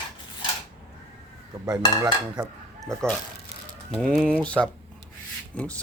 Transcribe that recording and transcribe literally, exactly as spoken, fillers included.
กับใบแมงลักนะครับ แล้วก็ หมูสับ หมู